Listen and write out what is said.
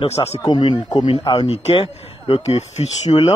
Donk sa se komin Arnikè. Donk fisi lan.